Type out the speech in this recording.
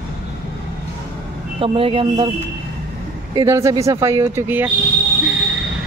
कमरे के अंदर इधर से भी सफाई हो चुकी है।